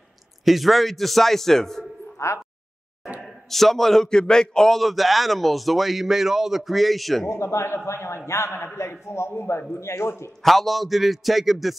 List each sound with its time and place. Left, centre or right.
0.5 s a man's voice: centre
2.1 s speech: left
3.3 s a man's voice: centre
7.2 s a man's voice: left
10.4 s a man's voice: centre